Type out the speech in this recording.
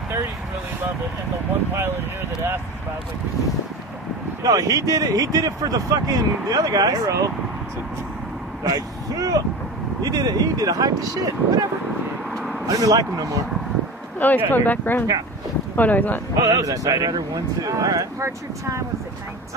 30s really love it, and the one pilot here that asked us about it was like, No, he did it. He did it for the fucking the other guys. Arrow. Like, He did it. He did a hype to shit. Whatever. I don't even like him no more. Oh, he's coming back around. Yeah. Oh no, he's not. Oh, that was exciting. Rider 1-2. All right. Departure time was at 19.